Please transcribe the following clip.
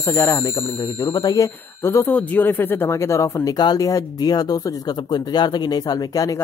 जा रहा है हमें कमेंट करके जरूर बताइए। तो दोस्तों जियो ने फिर से धमाकेदार ऑफर निकाल दिया है। जी हाँ दोस्तों, जिसका सबको इंतजार था कि नए साल में क्या निकाल।